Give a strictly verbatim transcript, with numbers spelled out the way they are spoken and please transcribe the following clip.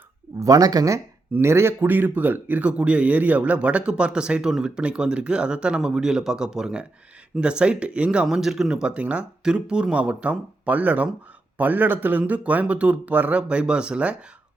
வணக்கங்க. நிறைய குடியிருப்புகள் இருக்கக்கூடிய ஏரியாவில் வடக்கு பார்த்த சைட் ஒன்று விற்பனைக்கு வந்திருக்கு. அதைத்தான் நம்ம வீடியோவில் பார்க்க போகிறோங்க. இந்த சைட் எங்கே அமைஞ்சிருக்குன்னு பார்த்தீங்கன்னா, திருப்பூர் மாவட்டம் பல்லடம். பல்லடத்துலேருந்து கோயம்புத்தூர் வர்ற பைபாஸில்.